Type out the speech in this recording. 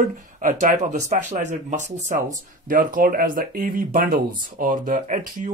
Type of the specialized muscle cells, they are called as the AV bundles or the